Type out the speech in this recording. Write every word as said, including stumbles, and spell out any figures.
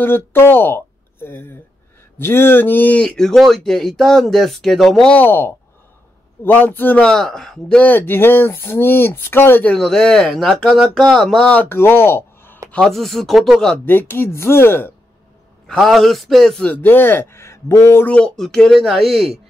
ると、えー、自由に動いていたんですけども、ワンツーマンでディフェンスに疲れてるので、なかなかマークを外すことができず、ハーフスペースでボールを受けれない。